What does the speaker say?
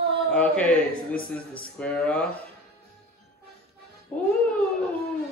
Okay, so this is the square off. Ooh.